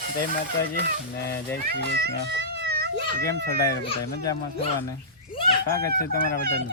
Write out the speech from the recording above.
જય માતાજી અને જય શ્રી કૃષ્ણ. કેમ છો ડાયરો? બધા મજામાં છો? અને સ્વાગત છે તમારા બધાનું.